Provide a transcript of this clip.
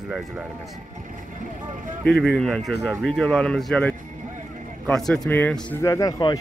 İzləyicilərimiz. Bir-birindən gözəl videolarımız gəlir. Qaçırtmayın. Sizlərdən xahiş.